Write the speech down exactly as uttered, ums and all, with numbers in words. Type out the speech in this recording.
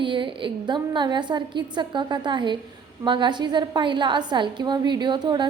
एकदम नव्यासारखी चकाकत आहे. मगाशी जर पाहिला असाल किंवा व्हिडिओ थोडा.